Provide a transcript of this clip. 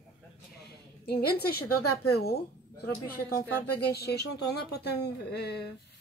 Im więcej się doda pyłu, zrobi się tą farbę gęściejszą, to ona potem.